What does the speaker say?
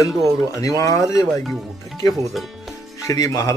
ಎಂದು ಅವರು ಅನಿವಾರ್ಯವಾಗಿ ಊಟಕ್ಕೆ ಹೋದರು. ಶ್ರೀ ಮಹಾರಾಜ.